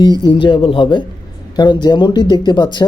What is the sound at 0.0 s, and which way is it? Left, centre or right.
Speech, centre.